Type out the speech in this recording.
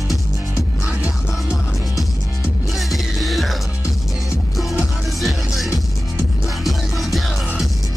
I got my money. Let's get it up. Go out and smash it. Like oh my God.